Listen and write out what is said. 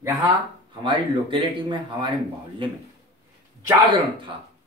यहाँ हमारी लोकेलिटी में, हमारे मोहल्ले में जागरण था।